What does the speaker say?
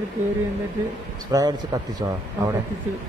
കയറി എന്നിട്ട് സ്പ്രേ അടിച്ച് കത്തിച്ചോ അവിടെ? കത്തിച്ചു.